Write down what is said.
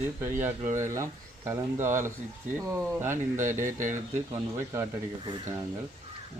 பெரியாக்களோட எல்லாம் கலந்து ஆலோசித்து தான் இந்த டேட்டை எடுத்து கொண்டு போய் காட்டடிக்க கொடுத்தாங்க.